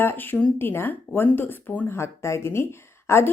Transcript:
ಶುಂಠಿನ 1 spoon ಹಾಕ್ತಾಯಿದ್ದೀನಿ. ಅದು.